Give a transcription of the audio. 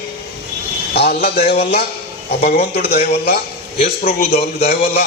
ఆ అల్లా దయ వల్ల, ఆ భగవంతుడి దయ వల్ల, యేసు ప్రభు దయ వల్ల.